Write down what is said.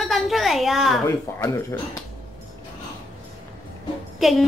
凳出嚟啊！可以反佢出嚟。勁。